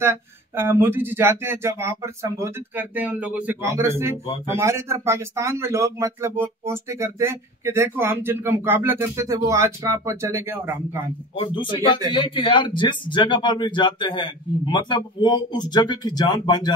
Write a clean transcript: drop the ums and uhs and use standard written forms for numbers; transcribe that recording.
है। मोदी जी जाते हैं, जब वहां पर संबोधित करते हैं उन लोगों से, कांग्रेस से, हमारे इधर पाकिस्तान में लोग मतलब वो पोस्टें करते हैं कि देखो हम जिनका मुकाबला करते थे वो आज कहाँ पर चले गए और हम कहाँ थे। और दूसरी बात ये कि यार जिस जगह पर भी जाते हैं मतलब वो उस जगह की जान बन जाते।